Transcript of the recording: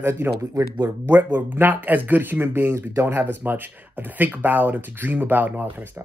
You know, we're not as good human beings. We don't have as much to think about and to dream about and all that kind of stuff.